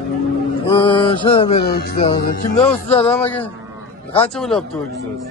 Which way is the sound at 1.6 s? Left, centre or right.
Left.